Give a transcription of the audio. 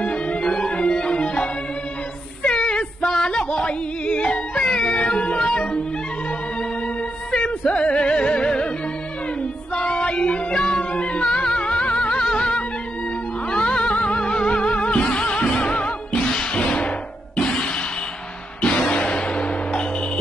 寫殺了我一心上在用啊。